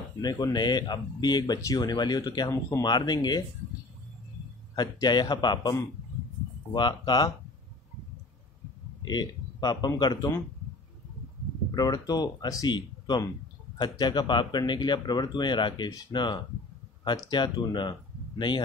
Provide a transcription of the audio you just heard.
अपने को नए अब भी एक बच्ची होने वाली हो तो क्या हम उसको मार देंगे? हत्यायाः पापम वा का पापम कर्तुम प्रवृत्तो असि त्वम, हत्या का पाप करने के लिए आप प्रवृत्त हुए हैं। राकेश, न, हत्या तु न, नहीं।